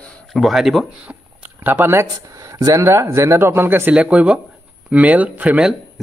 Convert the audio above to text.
বহাই দিব। তাৰপৰা নেক্সট জেণ্ডাৰ, জেণ্ডাৰটো আপোনালোকে চিলেক্ট কৰিব, মেল, ফিমেল।